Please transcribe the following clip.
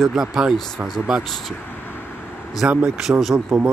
Dla Państwa, zobaczcie. Zamek Książąt Pomorskich.